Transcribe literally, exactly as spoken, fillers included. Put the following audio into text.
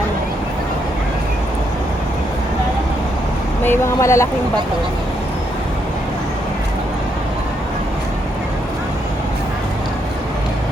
May mga malalaking bato.